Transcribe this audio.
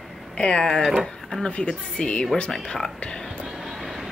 Add, I don't know if you could see, where's my pot?